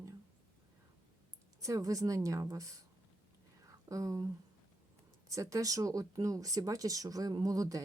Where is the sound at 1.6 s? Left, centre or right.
Right.